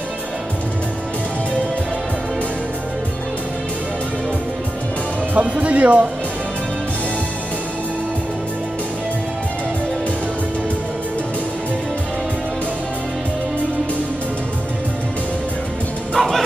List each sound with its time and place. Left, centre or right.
5.4 s speech: right
16.2 s bow-wow: centre